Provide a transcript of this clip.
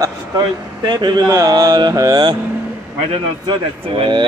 Estou sempre na área, é. Mas eu não sou da sua.